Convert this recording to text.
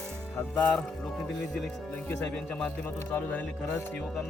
खासदार लोकनेते लंके साहेब यांच्या माध्यमातून चालू झालेली खरंच युवकांना.